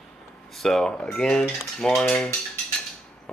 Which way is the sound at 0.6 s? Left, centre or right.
Centre.